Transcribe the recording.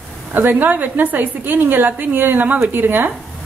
வெங்காயம் வெட்டின சைஸுக்கே நீங்கள் எல்லாத்தையும் நீள நீளமாக வெட்டிடுங்க.